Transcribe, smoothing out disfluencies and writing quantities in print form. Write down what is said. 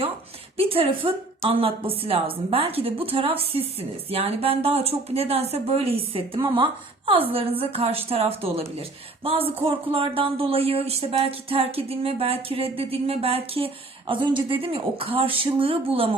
Bir tarafın anlatması lazım. Belki de bu taraf sizsiniz. Yani ben daha çok nedense böyle hissettim ama bazılarınıza karşı taraf da olabilir. Bazı korkulardan dolayı işte belki terk edilme, belki reddedilme, belki az önce dedim ya o karşılığı bulamama.